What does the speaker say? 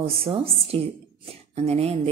House of അങ്ങനെ എന്ത്?